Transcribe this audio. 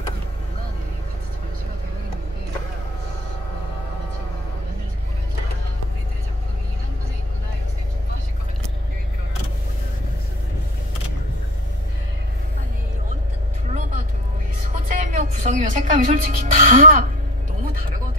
이 공간에 같이 전시가 되어 있는데 아마 지금 하늘에서 보면서 아, 우리들의 작품이 한 곳에 있구나 이러면서 기뻐하실 것 같은 느낌이 들어요. 아니 언뜻 둘러봐도 이 소재며 구성이며 색감이 솔직히 다 너무 다르거든요.